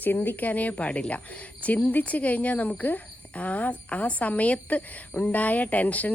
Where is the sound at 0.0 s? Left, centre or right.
Left.